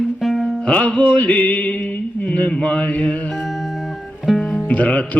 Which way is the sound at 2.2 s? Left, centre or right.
Left.